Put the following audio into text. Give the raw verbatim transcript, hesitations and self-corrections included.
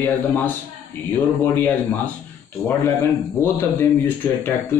Has the mass, your body has mass. So what will happen? Both of them used to attract to.